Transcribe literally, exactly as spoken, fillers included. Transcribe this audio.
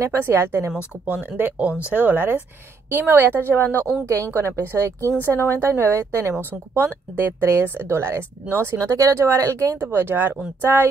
Especial tenemos cupón de once dólares y me voy a estar llevando un Gain con el precio de quince noventa y nueve. Tenemos un cupón de tres dólares. No, si no te quieres llevar el Gain, te puedes llevar un Tide.